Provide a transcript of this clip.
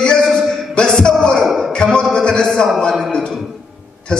ኢየሱስ በሰወረው ከሞት በተነሳው ማንነቱ ነው።